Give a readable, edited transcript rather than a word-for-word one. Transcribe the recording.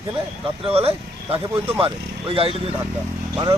এখানে রাত্রেবেলায় তাকে পর্যন্ত মারে ওই গাড়িটা দিয়ে ধাক্কা মারার।